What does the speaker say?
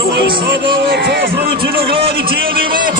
I sada ovo pozdraviti, nagraditi jednim.